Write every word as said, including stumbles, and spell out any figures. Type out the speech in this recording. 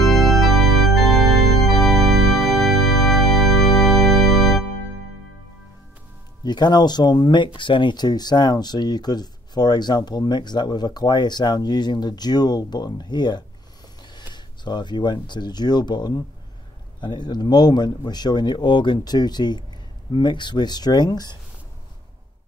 You can also mix any two sounds, so you could, for example, mix that with a choir sound using the dual button here. So if you went to the dual button, and at the moment we're showing the organ tutti mixed with strings.